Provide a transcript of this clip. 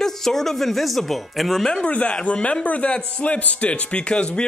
of, sort of invisible. And remember that slip stitch, because we